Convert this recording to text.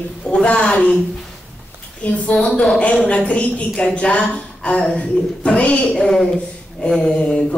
Ovali. In fondo è una critica già